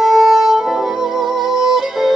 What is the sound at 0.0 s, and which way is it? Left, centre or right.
Music, centre.